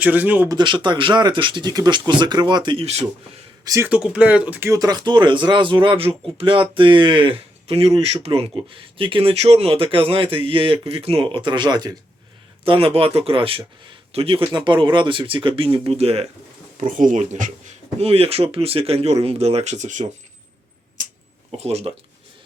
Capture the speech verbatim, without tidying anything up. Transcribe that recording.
Через нього буде ще так жарити, що ти тільки будеш тако закривати, і все. Всі, хто купляють такі от трактори, зразу раджу купляти тоніруючу пленку. Тільки не чорну, а така, знаєте, є як вікно, отражатель. Та набагато краще. Тоді хоч на пару градусів в цій кабіні буде прохолодніше. Ну і якщо плюс є кондьор, йому буде легше це все охлаждати.